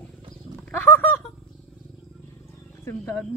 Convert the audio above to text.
Sumtan.